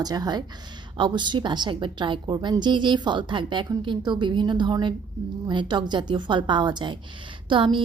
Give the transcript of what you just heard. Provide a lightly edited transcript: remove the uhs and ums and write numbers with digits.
মজা হয়। অবশ্যই বাসায় একবার ট্রাই করবেন। যেই যেই ফল থাকবে, এখন কিন্তু বিভিন্ন ধরনের মানে টক জাতীয় ফল পাওয়া যায়। তো আমি